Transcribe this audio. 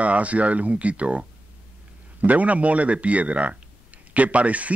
Hacia el Junquito, de una mole de piedra que parecía.